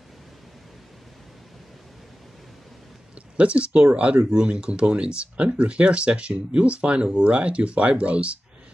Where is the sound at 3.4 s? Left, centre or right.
Right.